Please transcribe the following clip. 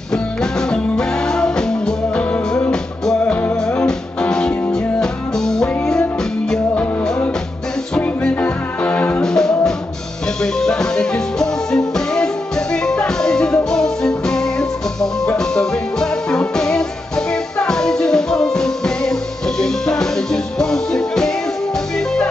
Well, all around the world, world, from Kenya all the way to New York, they're screaming out, oh. Everybody just wants to dance. Everybody just wants to dance. Come on, brother, and clap your hands. Everybody just wants to dance. Everybody just wants to dance. Everybody.